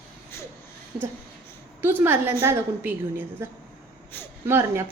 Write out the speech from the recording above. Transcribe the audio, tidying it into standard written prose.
जा, तूच मारल्या आणि दादा कोण पी घेऊन ये जा. मारण्या.